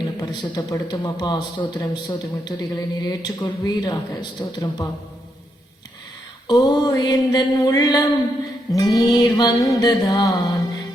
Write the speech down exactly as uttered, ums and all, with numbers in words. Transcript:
பரிசுத்தப்படுத்தும் அப்பா. ஸ்தோத்திரம், ஸ்தோத்திரம். துதிகளை நீர் ஏற்றுக்கொள்வீராக. ஸ்தோத்திரம்ப்பா. ஓ எந்தன் உள்ளம் நீர் வந்ததால்.